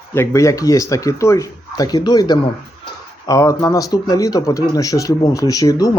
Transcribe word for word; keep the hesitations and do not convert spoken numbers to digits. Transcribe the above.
Якби як є, так і той, так і дойдемо. А от на наступне літо потрібно щось в будь-якому випадку думати.